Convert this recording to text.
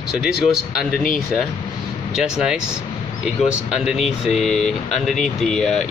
So this goes underneath, just nice. It goes underneath the